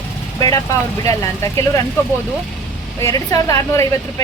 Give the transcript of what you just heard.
ಬೇಡಪ್ಪ, ಅವ್ರು ಬಿಡಲ್ಲ ಅಂತ. ಕೆಲವ್ರು ಅನ್ಕೋಬೋದು, 2650 ರೂಪಾಯಿ.